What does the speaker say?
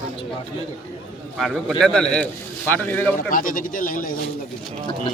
పాట కొట్టేద్దాంలే, పాట నీదే కాబట్టి. పాత తగ్గితే లైన్లో 500 తగ్గితే.